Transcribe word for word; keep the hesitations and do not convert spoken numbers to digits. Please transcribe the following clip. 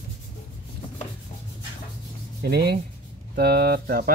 Ini terdapat.